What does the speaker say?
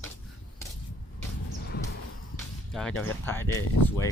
ก็เขาเจ้าเฮ็ดถ่ายได้สวย